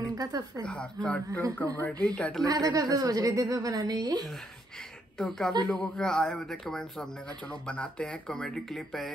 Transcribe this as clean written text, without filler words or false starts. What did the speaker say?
का सफर। हाँ, cartoon comedy title है। मैं तो कब से सोच रही थी तो बनाने की। तो काफी लोगों का आए हुए थे कमेंट्स, हमने कहा चलो बनाते हैं, कॉमेडी क्लिप है।